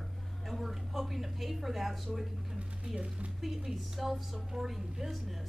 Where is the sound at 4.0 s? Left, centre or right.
Centre.